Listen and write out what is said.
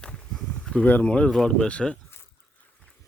குபேர் மூலை, இது road base.